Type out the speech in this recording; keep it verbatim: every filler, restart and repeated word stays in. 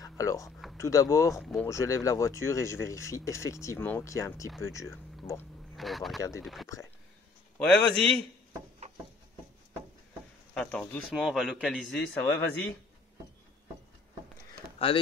Alors, tout d'abord, bon, je lève la voiture et je vérifie effectivement qu'il y a un petit peu de jeu. Bon, on va regarder de plus près. Ouais, vas-y. Attends, doucement, on va localiser ça. Ouais, vas-y. Allez.